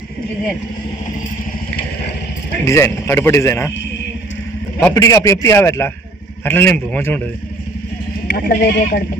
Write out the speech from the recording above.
Design కడుపు డిజైనా? పప్పుటికి అప్పుడు చెప్తే కాదు అట్లా అట్లా నింపు మంచిగా ఉంటుంది. అట్లా వేరే కడుపు.